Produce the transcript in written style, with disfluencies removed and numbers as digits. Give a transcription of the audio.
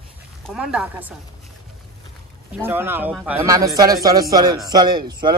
Commander akasa. Maame, sɔre, sɔre, sɔre, sɔre, sɔre.